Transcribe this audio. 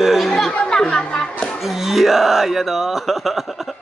Iya, iya toh.